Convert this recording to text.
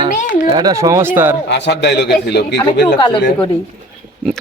একটা সংস্থার আসার ডায়লগে ছিল কি কবি আমি একটু ওকালতি করি।